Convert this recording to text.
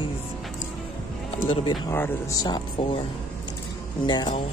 A little bit harder to shop for now.